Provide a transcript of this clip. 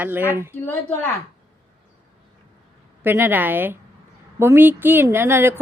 เลย กัดกินเลยตัวล่ะ เป็นอะไรบ่มีกินอันนั้น